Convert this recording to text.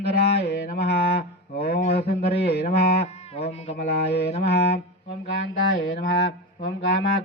సుందరాయ నమః. ఓం సుందర్యే నమః. ఓం కమలాయ నమః. ఓం కాంతాయ నమః. ఓం కామా.